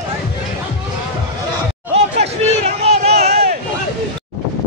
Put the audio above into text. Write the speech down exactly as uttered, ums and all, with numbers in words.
ओ कश्मीर हमारा है।